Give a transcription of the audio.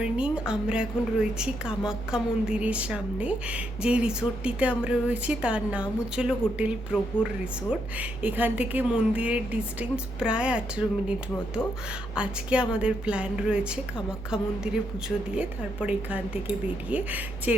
Morning, আমরা এখন রয়েছি কামাখ্যা মন্দিরের সামনে। যে রিসোর্টটিতে আমরা রয়েছি তার নাম হচ্ছিল হোটেল প্রহর রিসোর্ট। এখান থেকে মন্দিরের ডিস্টেন্স প্রায় 18 মিনিট মতো। আজকে আমাদের প্ল্যান রয়েছে কামাখ্যা মন্দিরে পুজো দিয়ে তারপর এখান থেকে বেরিয়ে।